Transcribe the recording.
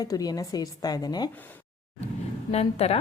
ತುರಿಯನ್ನು ಸೇರಿಸ್ತಾ ಇದ್ದೇನೆ. ನಂತರ.